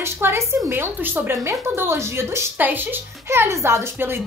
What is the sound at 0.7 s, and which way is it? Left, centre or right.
Speech, right.